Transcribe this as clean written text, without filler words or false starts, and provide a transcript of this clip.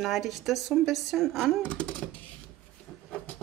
Schneide ich das so ein bisschen an.